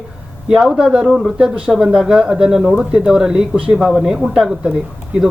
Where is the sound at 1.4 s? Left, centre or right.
Centre.